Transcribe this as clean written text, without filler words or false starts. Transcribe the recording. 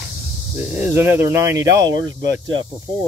It is another $90, but for four